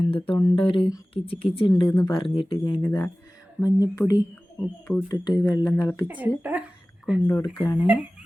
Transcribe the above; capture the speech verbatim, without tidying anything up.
എന്താ തൊണ്ട ഒരു കിച്ച് കിച്ച് ഉണ്ട് എന്ന് പറഞ്ഞിട്ട് ഞാനിതാ മഞ്ഞപ്പൊടി ഉപ്പ് ഇട്ടിട്ട് വെള്ളം തിളപ്പിച്ച് കൊണ്ടു കൊടുക്കുകയാണ്.